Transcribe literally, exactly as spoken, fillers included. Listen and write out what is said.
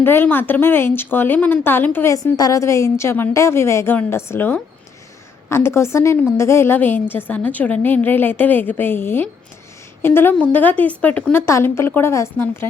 ఎండ్రాయిలు మాత్రమే వేయించుకోవాలి. మనం తాలింపు వేసిన తర్వాత వేయించామంటే అవి వేగవండి అసలు. అందుకోసం నేను ముందుగా ఇలా వేయించేసాను. చూడండి, ఎండ్రాయిలు అయితే వేగిపోయి. ఇందులో ముందుగా తీసి పెట్టుకున్న తాలింపులు కూడా వేస్తున్నాను ఫ్రెండ్స్.